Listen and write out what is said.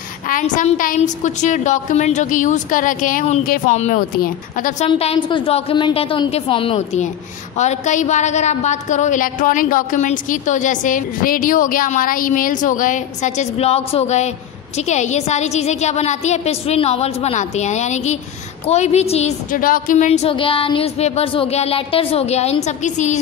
And sometimes कुछ document जो कि यूज़ कर रखे हैं उनके फॉर्म में होती हैं, मतलब समटाइम्स कुछ डॉक्यूमेंट हैं तो उनके फॉर्म में होती हैं। और कई बार अगर आप बात करो इलेक्ट्रॉनिक डॉक्यूमेंट्स की, तो जैसे रेडियो हो गया हमारा, ईमेल्स हो गए, such as blogs हो गए, ठीक है, ये सारी चीज़ें क्या बनाती है, एपिस्टोलरी नॉवेल्स बनाती हैं। यानी कि कोई भी चीज़ जो डॉक्यूमेंट्स हो गया, न्यूज़पेपर्स हो गया, लेटर्स हो गया, इन सब की सीरीज।